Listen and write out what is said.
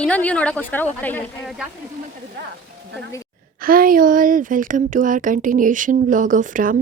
ಇನ್ನೊಂದು ವ್ಯೂ ನೋಡೋಕ್ಕೋಸ್ಕರ ಹೋಗ್ತಾ ಇದ್ದೀವಿ. Hi all, welcome to our continuation vlog of Ram.